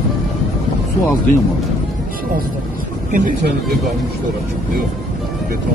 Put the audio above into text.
Su azdır amma. Su azdır. İndi içəridə qalmışdı ora, yox. Beton.